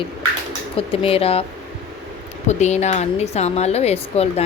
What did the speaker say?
కొత్తిమీర, పుదీనా అన్ని సామాన్లు వేసుకోవాలి.